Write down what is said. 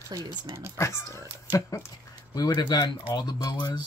Please manifest it. We would have gotten all the boas.